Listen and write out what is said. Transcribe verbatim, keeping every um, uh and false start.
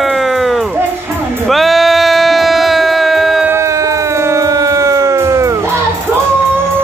The challenger. Boo! The